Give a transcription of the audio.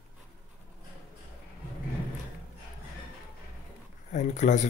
And classification.